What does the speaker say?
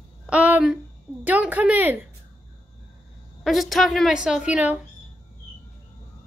Don't come in. I'm just talking to myself, you know.